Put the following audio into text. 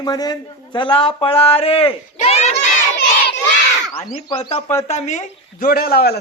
म्हणेन, चला पळा रे, आणि पळता पळता मी जोड्या लावायला.